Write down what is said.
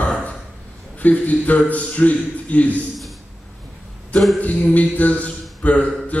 Park, 53rd Street East, 13 meters per